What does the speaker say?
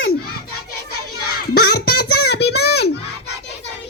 भारताचा अभिमान.